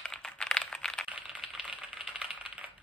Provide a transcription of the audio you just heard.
(no speech)